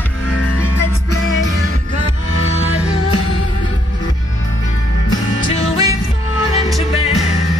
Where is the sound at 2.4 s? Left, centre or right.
Centre.